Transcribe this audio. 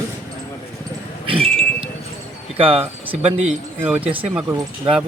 ఇక సిబ్బంది వచ్చేస్తే మాకు దాదాపు.